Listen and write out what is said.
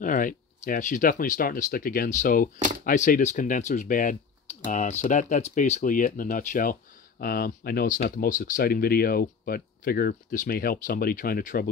All right. Yeah, she's definitely starting to stick again. So I say this condenser's bad. So that's basically it in a nutshell. I know it's not the most exciting video, but figure this may help somebody trying to troubleshoot.